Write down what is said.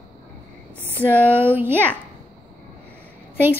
So yeah. Thanks.